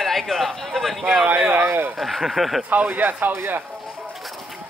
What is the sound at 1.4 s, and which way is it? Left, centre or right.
Speech, right.